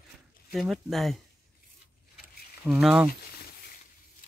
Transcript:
Trái mít đây còn non.